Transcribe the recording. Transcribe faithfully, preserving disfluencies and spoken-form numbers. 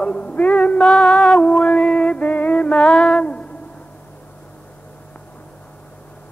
بمولد من.